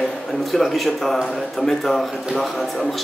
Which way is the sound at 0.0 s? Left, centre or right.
Centre.